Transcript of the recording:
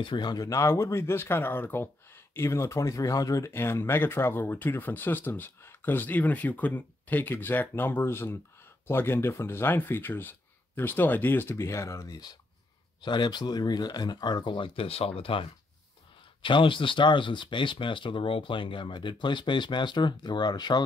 2300. Now, I would read this kind of article, even though 2300 and MegaTraveller were two different systems, because even if you couldn't take exact numbers and plug in different design features, there's still ideas to be had out of these. So I'd absolutely read an article like this all the time. Challenge the Stars with Space Master, the role-playing game. I did play Space Master. They were out of Charlotte.